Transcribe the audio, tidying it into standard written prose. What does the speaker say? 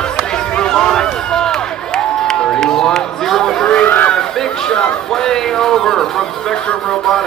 Stacy Robotics. 31-03 there. Big shot way over from Spectrum Robotics.